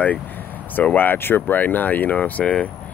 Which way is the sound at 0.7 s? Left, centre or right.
Left.